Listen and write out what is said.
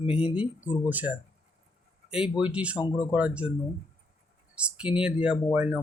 মেহেদী ধ্রুব sir. এই বইটি সংগ্রহ করার জন্য স্ক্রিনে দেওয়া মোবাইল।